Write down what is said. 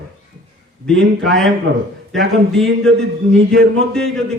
দিন কায়েম করো। এখন দিন যদি নিজের মধ্যেই যদি